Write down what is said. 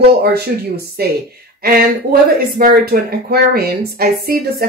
Go or should you stay? And whoever is married to an Aquarian, I see this.